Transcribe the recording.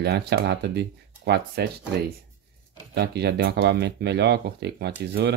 A lata de 473. Então aqui já deu um acabamento melhor, cortei com uma tesoura.